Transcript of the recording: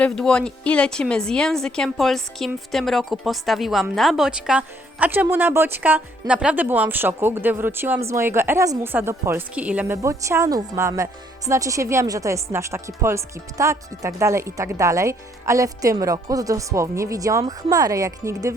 W dłoń i lecimy z językiem polskim. W tym roku postawiłam na boćka. A czemu na boćka? Naprawdę byłam w szoku, gdy wróciłam z mojego Erasmusa do Polski, ile my bocianów mamy. Znaczy się wiem, że to jest nasz taki polski ptak i tak dalej, i tak dalej, ale w tym roku to dosłownie widziałam chmarę jak nigdy.